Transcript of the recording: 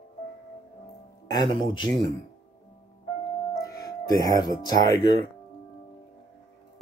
Animal genome. They have a tiger.